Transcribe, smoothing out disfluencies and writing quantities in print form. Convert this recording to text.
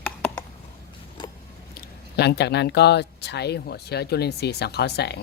หลังจากนั้นก็ใช้หัวเชื้อจุลินทรีย์สังเคราะห์แสง